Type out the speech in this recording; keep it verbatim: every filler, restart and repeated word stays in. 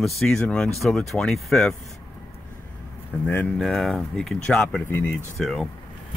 The season runs till the twenty-fifth, and then uh, he can chop it if he needs to.